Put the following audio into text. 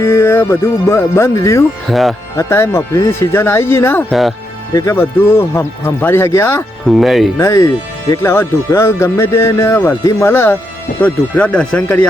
બધું બંધ રહ્યું. અત્યારે મગફળીની સિઝન આવી ગઈ ને, એટલે બધું સંભાળી શક્યા નહીં. નહીં. એટલે હવે ઢુકરા ગમે તે ને વર્ધી મળે તો ઢુકરા દર્શન કરી.